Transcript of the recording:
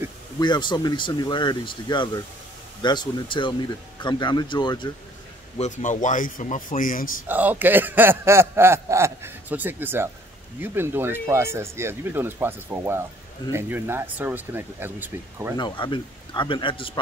We have so many similarities together. That's when they tell me to come down to Georgia with my wife and my friends. Okay. So check this out. You've been doing this process. Yeah, you've been doing this process for a while, and you're not service connected as we speak, correct? No, I've been at this